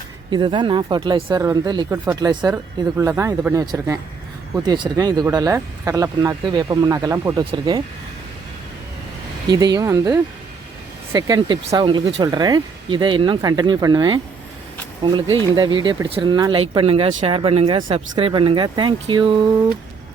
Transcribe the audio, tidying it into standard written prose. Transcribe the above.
இதுதான் நான் ஃபர்டிலைசர் வந்து லிக்விட் ஃபர்டிலைசர் இதுக்குள்ளே தான் இது பண்ணி வச்சுருக்கேன், ஊற்றி வச்சுருக்கேன். இது கூட கடலை புண்ணாக்கு, வேப்ப புண்ணாக்கெல்லாம் போட்டு வச்சுருக்கேன். இதையும் வந்து செகண்ட் டிப்ஸாக உங்களுக்கு சொல்கிறேன். இதை இன்னும் கண்டினியூ பண்ணுவேன். உங்களுக்கு இந்த வீடியோ பிடிச்சிருந்தா லைக் பண்ணுங்கள், ஷேர் பண்ணுங்கள், சப்ஸ்கிரைப் பண்ணுங்கள். Thank you.